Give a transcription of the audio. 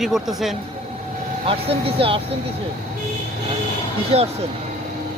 কি করতেছেন? আসছেন কিসে? আসছেন কিসে? কিসে আসছেন?